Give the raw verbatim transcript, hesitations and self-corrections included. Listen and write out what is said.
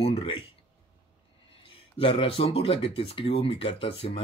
Un rey. La razón por la que te escribo mi carta semanal.